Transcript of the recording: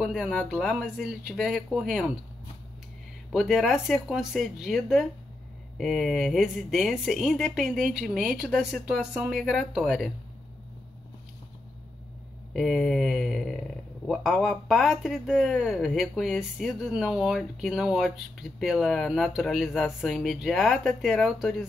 Condenado lá, mas ele estiver recorrendo. Poderá ser concedida residência independentemente da situação migratória. Ao apátrida reconhecido que não opte pela naturalização imediata, terá autorização.